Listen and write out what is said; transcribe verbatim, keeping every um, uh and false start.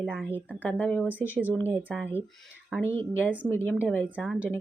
आहे. कांदा व्यवस्थित शिजवून घ्यायचा आहे आणि गॅस मीडियम ठेवायचा, जेणे.